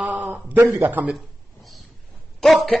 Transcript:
Dembiga ka mid qofka.